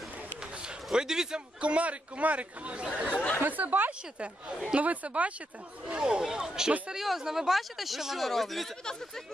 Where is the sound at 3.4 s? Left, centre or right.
Right.